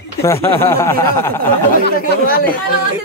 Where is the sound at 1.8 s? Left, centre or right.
Left.